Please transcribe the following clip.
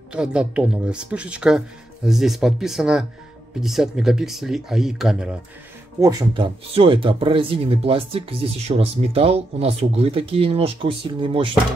Однотоновая вспышечка. Здесь подписано 50 мегапикселей AI камера. В общем-то, все это прорезиненный пластик. Здесь еще раз металл. У нас углы такие немножко усиленные, мощные.